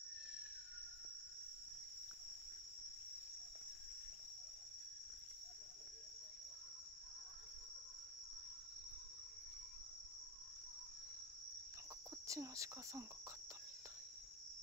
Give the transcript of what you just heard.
なんかこっちの鹿さんが勝ったみたい。